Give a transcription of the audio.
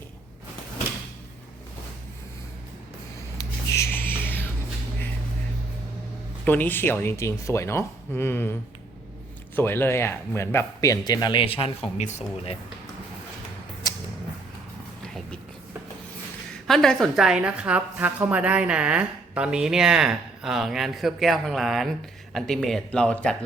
ตัวนี้เฉี่ยวจริงๆ สวยเนาะ สวยเลยอ่ะ เหมือนแบบเปลี่ยน generation ของมิตซูเลย ไฮบริด ท่านใดสนใจนะครับ ทักเข้ามาได้นะ ตอนนี้เนี่ยงานเคลือบแก้วทางร้านอันติเมตเราจัด